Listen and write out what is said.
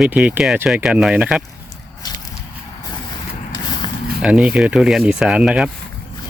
วิธีแก้ช่วยกันหน่อยนะครับ อันนี้คือทุเรียนอีสานนะครับ